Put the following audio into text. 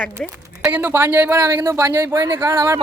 থাকবে। কিন্তু পাঞ্জাবি পরে, আমি কিন্তু পাঞ্জাবি পরিনি, কারণ আমার।